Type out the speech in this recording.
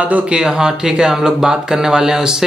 दो कि हाँ ठीक है, हम लोग बात करने वाले हैं उससे।